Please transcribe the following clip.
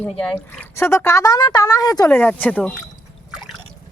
হয়ে যায়। সে তো কাদা না টানা হয়ে চলে যাচ্ছে তো।